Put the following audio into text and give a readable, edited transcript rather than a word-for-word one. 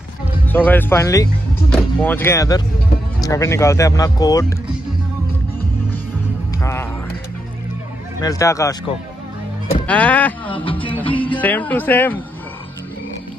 So guys finally पहुंच गए हैं इधर। अभी निकालते हैं अपना कोट। हाँ मिलते हैं आकाश को। Same to same.